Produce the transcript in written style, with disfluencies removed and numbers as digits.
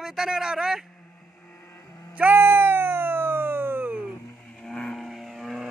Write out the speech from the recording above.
Tanang ra re. Cho.